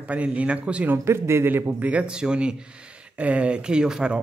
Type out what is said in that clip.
Campanellina, così non perdete le pubblicazioni che io farò.